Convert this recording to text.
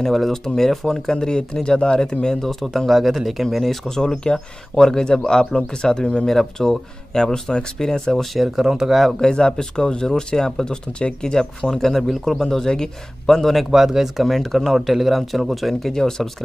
वाले दोस्तों मेरे फ़ोन के अंदर ये इतनी ज़्यादा आ रहे थे, मैं दोस्तों तंग आ गया था, लेकिन मैंने इसको सोल्व किया। और गाइस जब आप लोगों के साथ भी मैं मेरा जो यहाँ पर दोस्तों एक्सपीरियंस है वो शेयर कर रहा हूँ। तो गाइस आप इसको ज़रूर से यहाँ पर दोस्तों चेक कीजिए, आपके फ़ोन के अंदर बिल्कुल बंद हो जाएगी। बंद होने के बाद गाइस कमेंट करना और टेलीग्राम चैनल को ज्वाइन कीजिए और सब्सक्राइब।